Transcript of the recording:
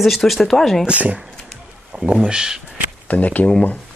As tuas tatuagens? Sim, algumas. Tenho aqui uma.